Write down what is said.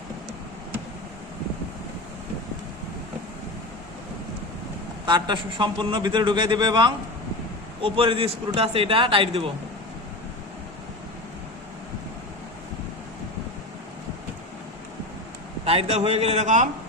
তারটা সম্পূর্ণ ভিতরে ঢুকিয়ে দেবো এবং উপরে যে স্ক্রুটা আছে এটা টাইট দেবো। টাইট দেওয়া হয়ে গেলে এরকম।